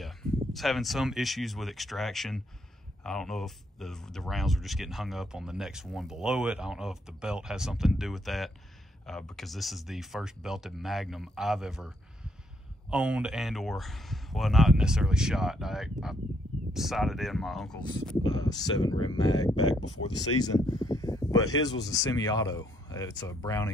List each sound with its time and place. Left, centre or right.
0.0 s speech: centre
12.9 s speech: centre
18.2 s speech: centre
19.8 s speech: left
20.3 s speech: centre